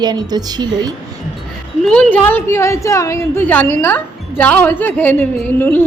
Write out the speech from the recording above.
বিরিয়ানি তো ছিলই। নুন ঝাল কি হয়েছে আমি কিন্তু জানি না, যা হয়েছে খেয়ে নিবি। নুন।